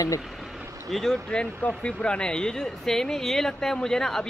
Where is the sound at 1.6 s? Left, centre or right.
Left.